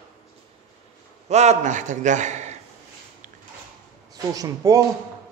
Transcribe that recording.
Ладно, тогда сушим пол.